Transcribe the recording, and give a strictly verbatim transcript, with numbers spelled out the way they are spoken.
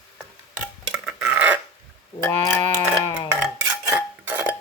ว้าว